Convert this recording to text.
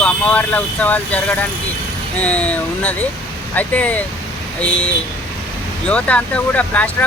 అమ్మవార్ల ఉత్సవాలు జరగడానికి ఉన్నది. అయితే ఈ యువత అంతా కూడా ప్లాస్టర్.